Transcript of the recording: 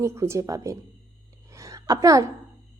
খুঁজে পাবেন। আপনার।